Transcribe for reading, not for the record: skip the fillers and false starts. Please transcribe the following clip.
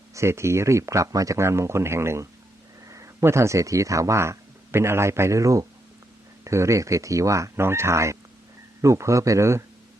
เศรษฐีรีบกลับมาจากงานมงคลแห่งหนึ่ง เมื่อท่านเศรษฐีถามว่าเป็นอะไรไปหรือลูก เธอเรียกเศรษฐีว่าน้องชาย ลูกเพ้อไปหรือ